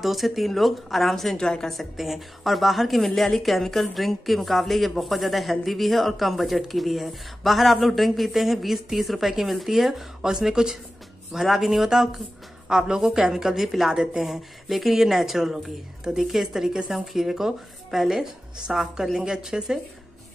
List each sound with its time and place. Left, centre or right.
0.0 s a woman's voice: centre
1.7 s a woman's voice: centre